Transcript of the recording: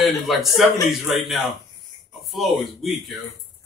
In like 70s right now. My flow is weak, yo.